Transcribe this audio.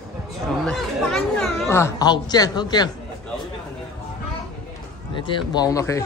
咁咧，哇，好正好正！你啲望落去。